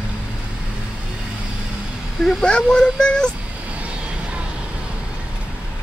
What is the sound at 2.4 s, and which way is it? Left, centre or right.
Speech, centre.